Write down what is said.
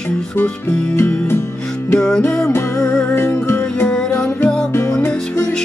Și suspini, dă-ne mângâierea în veacul nesfârșit.